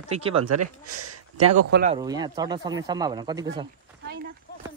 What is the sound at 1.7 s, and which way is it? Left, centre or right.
Speech, right.